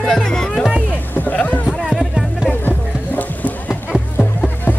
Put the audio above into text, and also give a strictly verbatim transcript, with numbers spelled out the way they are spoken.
අර අරට ගන්න බෑ.